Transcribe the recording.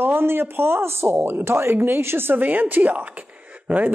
John the Apostle, Ignatius of Antioch, right?